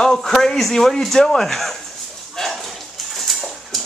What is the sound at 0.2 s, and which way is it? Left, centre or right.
A man's voice, centre.